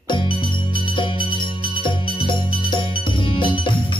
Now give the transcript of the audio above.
(no speech)